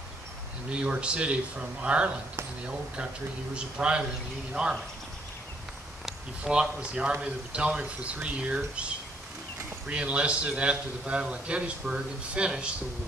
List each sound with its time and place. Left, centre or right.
0.7 s a man's voice: centre
3.5 s a man's voice: centre
6.4 s a man's voice: centre